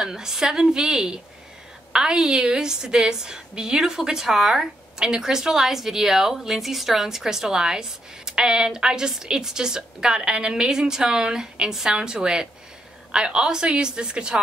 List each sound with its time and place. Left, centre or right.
0.0 s a woman's voice: centre